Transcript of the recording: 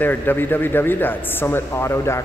There, www.summitauto.com.